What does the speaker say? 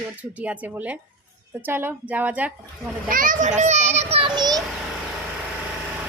ওর ছুটি আছে বলে। তো চলো যাওয়া যাক, তোমাদের দেখাচ্ছি রাস্তায়। আমি।